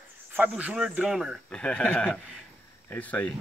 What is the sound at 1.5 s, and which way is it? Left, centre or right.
Speech, centre.